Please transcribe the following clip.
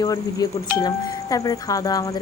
আবার ভিডিও করছিলাম। তারপরে খাওয়া দাওয়া আমাদের।